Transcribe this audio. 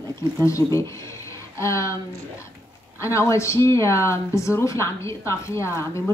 أكيد تجربه. أنا أول شيء بالظروف اللي عم بيقطع فيها، عم بيمر.